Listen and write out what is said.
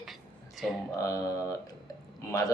So माझा.